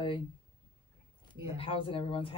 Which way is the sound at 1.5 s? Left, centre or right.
Centre.